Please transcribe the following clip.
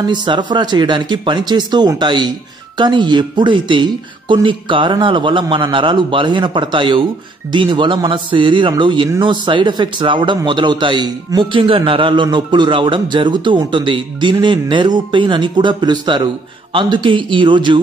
సరఫరా చేయడానికి పనిచేస్తూ ఉంటాయి. కానీ ఎప్పుడైతే కొన్ని కారణాల వల్ల మన నరాలు బలహీనపడతాయో దీనివల్ల మన శరీరంలో ఎన్నో సైడ్ ఎఫెక్ట్స్ రావడం మొదలవుతాయి. ముఖ్యంగా నరాల్లో నొప్పులు రావడం జరుగుతూ ఉంటుంది. దీనినే నెర్వ్ పెయిన్ అని కూడా పిలుస్తారు. అందుకే ఈ రోజు